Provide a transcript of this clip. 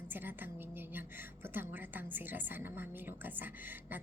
janataṃ viññuyaṃ. Buddhaṃ varantaṃ sirasā namāmi, lokassa